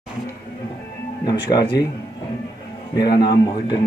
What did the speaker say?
नमस्कार जी, मेरा नाम मोहित।